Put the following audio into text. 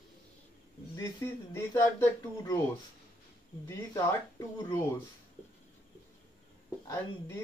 These are the two rows. These are two rows, and